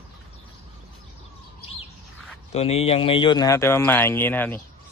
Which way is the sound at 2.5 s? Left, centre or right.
Centre.